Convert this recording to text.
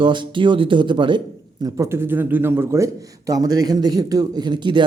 10টিও দিতে হতে পারে, প্রত্যেকটির জন্য 2 নম্বর করে। তো আমাদের এখানে দেখি একটু এখানে কী দেওয়া।